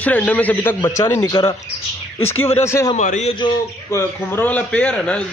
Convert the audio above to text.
दूसरे अंडे में से अभी तक बच्चा नहीं निकल रहा। इसकी वजह से हमारी ये जो खुमरों वाला पेयर है ना,